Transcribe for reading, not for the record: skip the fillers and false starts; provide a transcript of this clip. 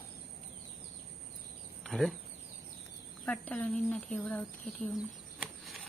అరే. బట్టలు నిన్నటి కూడా ఉతికేటివి ఉన్నాయి.